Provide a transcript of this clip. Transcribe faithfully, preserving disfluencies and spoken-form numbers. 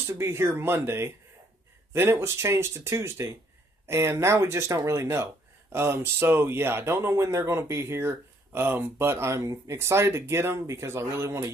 To be here Monday, then it was changed to Tuesday, and now we just don't really know. Um, so yeah, I don't know when they're gonna be here, um, but I'm excited to get them because I really wanna